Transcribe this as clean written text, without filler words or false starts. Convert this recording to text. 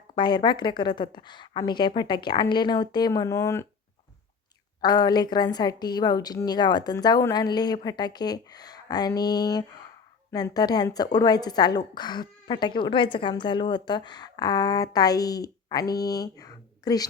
बाहेर भाकऱ्या करत होता. आम्ही काही फटाके आणले नव्हते म्हणून लेकरांसाठी भाऊजींनी गावातून जाऊन आणले हे फटाके. आणि नंतर ह्यांचं उडवायचं चालू, फटाके उडवायचं काम चालू होतं. ताई आणि कृष्ण.